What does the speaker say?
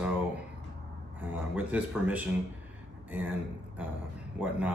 So with his permission and whatnot,